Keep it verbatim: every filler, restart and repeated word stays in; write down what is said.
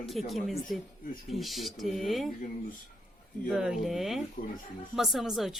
Kekimiz de Üç günlük pişti. Bir günümüz Böyle. Konuştunuz. Masamızı açıyoruz.